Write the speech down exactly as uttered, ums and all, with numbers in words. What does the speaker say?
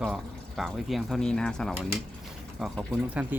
ก็ฝากไว้เพียงเท่านี้นะฮะสำหรับวันนี้ ก็ขอบคุณทุกท่านที่